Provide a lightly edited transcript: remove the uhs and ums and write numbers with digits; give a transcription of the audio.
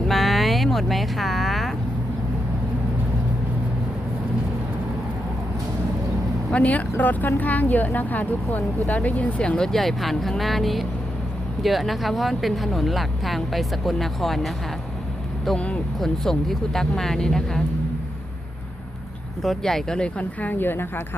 ไหมหมดไหมคะ วันนี้รถค่อนข้างเยอะนะคะ ทุกคนครูตั๊กได้ยินเสียงรถใหญ่ผ่านข้างหน้านี้ เยอะนะคะ เพราะมันเป็นถนนหลักทางไปสกลนครนะคะ ตรงขนส่งที่ครูตั๊กมานี่นะคะ รถใหญ่ก็เลยค่อนข้างเยอะนะคะ